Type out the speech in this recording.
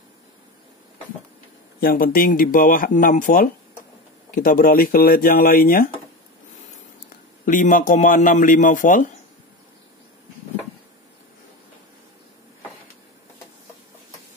Yang penting di bawah 6 volt. Kita beralih ke LED yang lainnya. 5,65 volt.